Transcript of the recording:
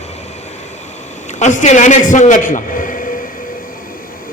असतील अनेक संघटना.